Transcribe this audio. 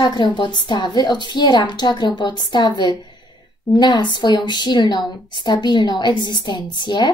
Czakrę podstawy. Otwieram czakrę podstawy na swoją silną, stabilną egzystencję.